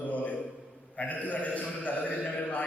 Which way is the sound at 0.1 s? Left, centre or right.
Left.